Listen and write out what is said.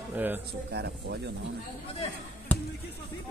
É. Se o cara pode ou não, né?